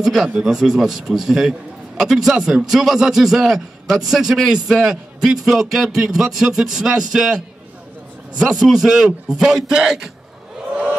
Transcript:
Z Ugandy, no sobie zobaczysz później. A tymczasem, czy uważacie, że na trzecie miejsce bitwy o kemping 2013 zasłużył Wojtek?